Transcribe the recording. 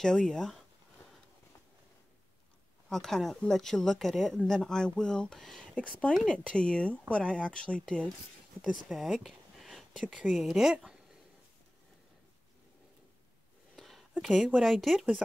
Show you. I'll kind of let you look at it, and then I will explain it to you what I actually did with this bag to create it. Okay, what I did was